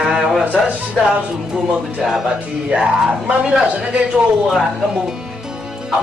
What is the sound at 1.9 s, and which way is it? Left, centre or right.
A man's voice, centre.